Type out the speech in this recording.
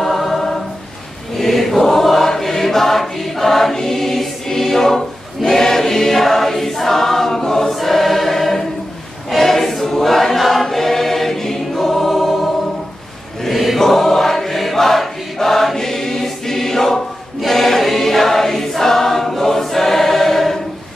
Hegoak ebaki banizkio, neria izango zen, ez zuen alde egingo. Hegoak ebaki banizkio, neria izango zen.